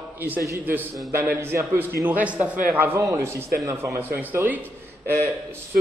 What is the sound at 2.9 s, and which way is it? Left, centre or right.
Speech, right.